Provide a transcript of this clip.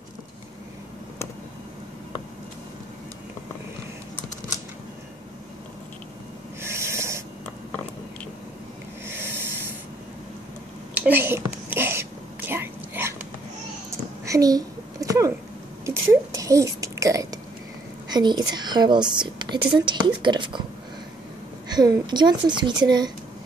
Yeah. Honey, what's wrong? It doesn't taste good. Honey, it's a herbal soup. It doesn't taste good, of course. You want some sweetener?